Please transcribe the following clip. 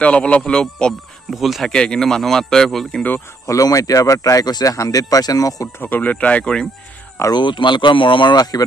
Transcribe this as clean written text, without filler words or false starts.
অলপ অলপ হ'লেও ভুল থাকে, কিন্তু মানুহ মাত্ৰই ভুল। কিন্তু হ'লেও মই এতিয়াৰ পৰা ট্ৰাই কৰিছোঁ, 100% মই শুদ্ধ কৰিবলৈ ট্ৰাই কৰিম। আৰু তোমালোকৰ মৰম আৰু আশীৰ্বাদ।